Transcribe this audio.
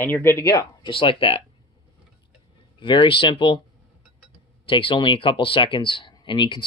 And you're good to go, just like that. Very simple. Takes only a couple seconds, and you can